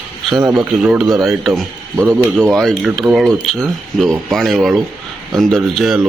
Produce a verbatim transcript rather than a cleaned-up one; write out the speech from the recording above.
છે ને બાકી જોરદાર આઈટમ, બરોબર? જો, આ એક ગ્લિટરવાળું જ છે. જો, પાણીવાળું, અંદર જેલ.